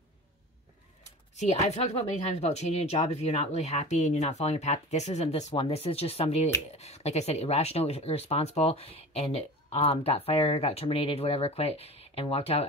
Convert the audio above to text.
See, I've talked about many times about changing a job if you're not really happy and you're not following your path. This isn't this one. This is just somebody, like I said, irrational, irresponsible, and got fired, got terminated, whatever, quit, and walked out.